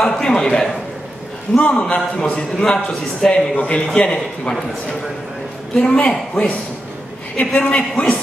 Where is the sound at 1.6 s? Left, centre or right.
Left.